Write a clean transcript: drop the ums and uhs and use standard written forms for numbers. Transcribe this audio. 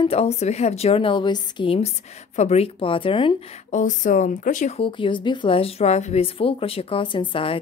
And also we have journal with schemes, fabric pattern, also crochet hook, USB flash drive with full crochet cards inside.